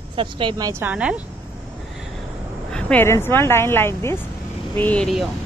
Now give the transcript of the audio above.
Subscribe my channel, parents world, and like this video.